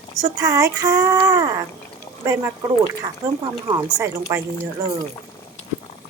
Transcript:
สุดท้ายค่ะ ใบมะกรูดค่ะ เพิ่มความหอมใส่ลงไปเยอะๆเลย